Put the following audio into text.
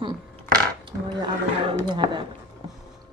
You want your avocado? You can have that.